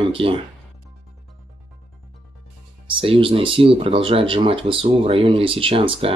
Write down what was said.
Союзные силы продолжают сжимать ВСУ в районе Лисичанска.